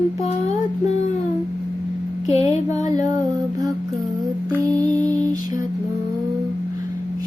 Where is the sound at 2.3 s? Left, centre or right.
Centre.